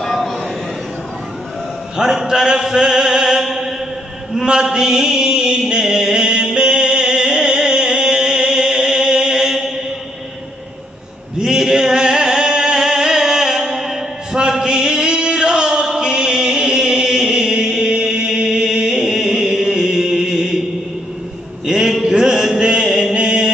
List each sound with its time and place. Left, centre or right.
0.0 s a sound: centre
2.0 s a sound: centre
4.6 s mantra: centre
5.7 s music: centre
11.4 s music: centre
14.6 s chant: centre
21.6 s a sound: centre
22.6 s mantra: centre
23.1 s chant: right